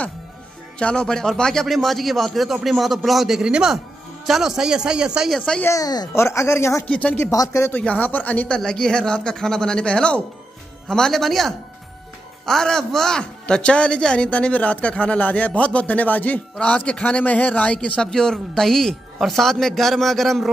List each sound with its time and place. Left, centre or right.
0.7 s speech: centre
5.7 s speech: left
6.1 s speech: left
6.9 s speech: centre
7.2 s speech: left
7.7 s speech: left
8.5 s speech: centre
18.0 s speech: centre